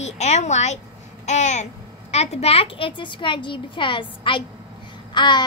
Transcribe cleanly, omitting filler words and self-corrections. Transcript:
And white. And at the back, it's a scrunchie because I